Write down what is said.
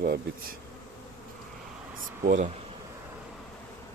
Treba biti sporan.